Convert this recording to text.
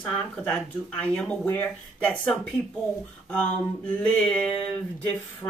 Time, because I am aware that some people live different.